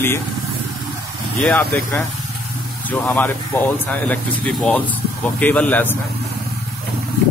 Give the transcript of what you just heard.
लिए। ये आप देख रहे हैं जो हमारे पोल्स हैं, इलेक्ट्रिसिटी पोल्स, वो केबल लेस हैं।